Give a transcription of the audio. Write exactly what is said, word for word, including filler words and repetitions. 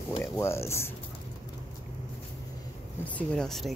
Where it was. Let's see what else they